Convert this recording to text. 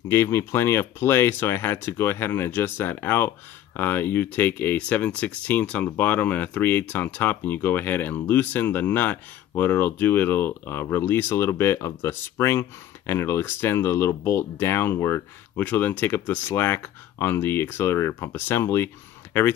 Gave me plenty of play, so I had to go ahead and adjust that out. You take a 7/16 on the bottom and a 3/8 on top, and you go ahead and loosen the nut. What it'll do, it'll release a little bit of the spring, and it'll extend the little bolt downward, which will then take up the slack on the accelerator pump assembly. Everything.